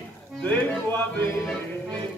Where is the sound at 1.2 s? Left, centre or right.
Left.